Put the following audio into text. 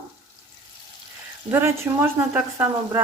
До речі, можна так само брати.